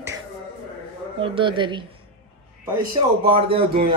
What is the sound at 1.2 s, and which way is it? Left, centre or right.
Speech, centre.